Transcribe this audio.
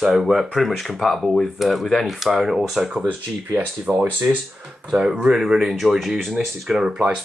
So pretty much compatible with any phone. It also covers GPS devices. So really, really enjoyed using this. It's going to replace